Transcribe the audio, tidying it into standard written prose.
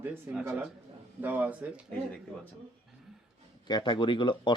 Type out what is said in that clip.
Same colour দেওয়া আছে। এই যে দেখতে পাচ্ছেন ক্যাটাগরিগুলো।